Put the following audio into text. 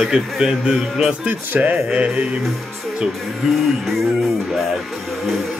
Like a fender rusted shame. So do you love to